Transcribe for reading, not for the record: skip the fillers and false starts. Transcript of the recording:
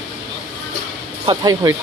ผัดไทยหอย